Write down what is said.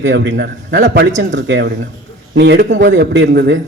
அப்படின்னாரு. நல்லா பளிச்சுன்னு இருக்கே அப்படின்னு. நீ எடுக்கும்போது எப்படி இருந்தது?